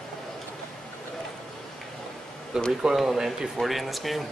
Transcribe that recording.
The recoil on the MP40 in this game